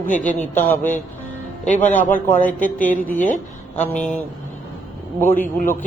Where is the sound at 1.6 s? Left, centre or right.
Left.